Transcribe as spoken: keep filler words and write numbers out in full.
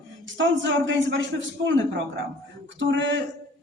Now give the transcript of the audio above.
Stąd zorganizowaliśmy wspólny program, który